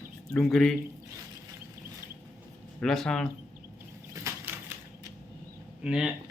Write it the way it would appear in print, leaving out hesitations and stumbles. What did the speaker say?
ડુંગળી, લસણ ને.